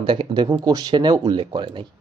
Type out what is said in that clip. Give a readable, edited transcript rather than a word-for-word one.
দেখুন কোশ্চেনেও উল্লেখ করে নাই।